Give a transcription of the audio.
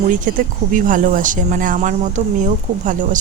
মুড়ি খেতে খুবই ভালোবাসে, মানে আমার মতো মেয়েও খুব ভালোবাসে।